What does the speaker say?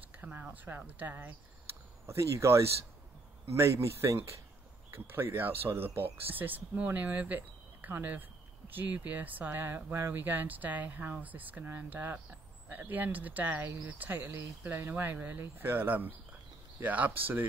Come out throughout the day. I think you guys made me think completely outside of the box. This morning we were a bit kind of dubious, like where are we going today, how's this going to end up? At the end of the day, we were totally blown away, really. I feel yeah, absolutely.